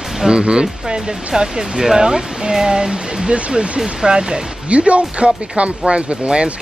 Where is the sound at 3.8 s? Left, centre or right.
Centre.